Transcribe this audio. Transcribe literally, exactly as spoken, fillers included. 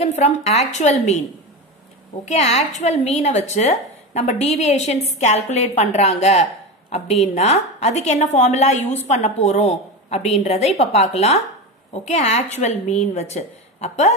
From actual mean. Okay, actual மீனை வச்சு நம்ம டீவியேஷன்ஸ் கால்குலேட் பண்றாங்க அப்படின்னா அதுக்கு என்ன ஃபார்முலா யூஸ் பண்ண போறோம் அப்படின்றத இப்ப பார்க்கலாம். ஓகே, ஆக்சுவல் மீன் வச்சு அப்ப.